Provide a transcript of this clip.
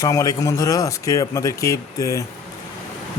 আসসালামু আলাইকুম বন্ধুরা, আজকে আপনাদেরকে।